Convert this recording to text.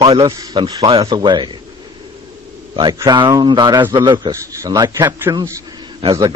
Spoileth and flieth away. Thy crowned are as the locusts, and thy captains as the